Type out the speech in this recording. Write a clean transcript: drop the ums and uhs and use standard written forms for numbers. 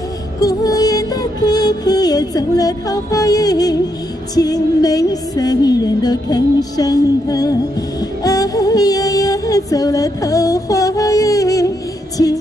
故园的哥哥也走了桃花运，姐妹三人都看上他。哎呀呀，走了桃花运。